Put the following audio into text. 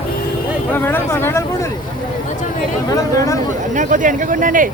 అన్న కొద్దిగా వెనకకుండండి.